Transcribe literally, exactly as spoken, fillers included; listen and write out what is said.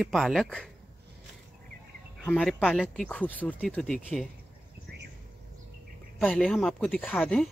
पालक, हमारे पालक की खूबसूरती तो देखिए। पहले हम आपको दिखा दें।